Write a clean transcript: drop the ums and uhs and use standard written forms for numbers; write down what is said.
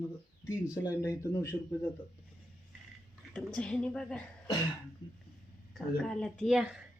तीन सलाईनला इथं 900 रुपये जातात. तुमच्या ह्याने बघा, काका आल्यात या.